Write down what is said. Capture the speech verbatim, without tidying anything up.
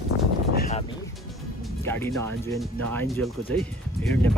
हामी गाडी नआइन्जेल नआइन्जेलको चाहिँ हिँड्ने।